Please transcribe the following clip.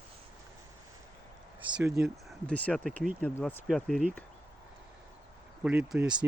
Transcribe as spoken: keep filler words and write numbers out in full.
Сьогодні десяте квітня, двадцять п'ятий рік. Політ ясні.